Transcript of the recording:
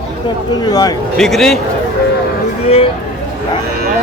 ভাই। বিক্রি?